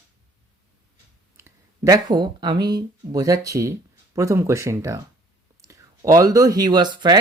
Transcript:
দেখো, আমি বোঝাচ্ছি প্রথম কোশ্চেনটা। Although he was fat.